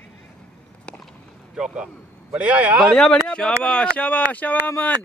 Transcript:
चौका। बढ़िया यार, बढ़िया बढ़िया, शाबाश शाबाश शाबाश अमन।